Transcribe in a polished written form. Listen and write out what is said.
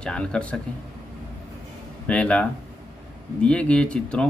पहचान कर सकें। पहला, दिए गए चित्रों।